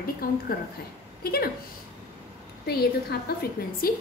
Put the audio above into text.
Count कर रखा है, ठीक है ना। तो ये तो था आपका फ्रीक्वेंसी।